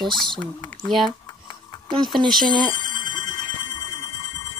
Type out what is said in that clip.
This, so yeah, I'm finishing it.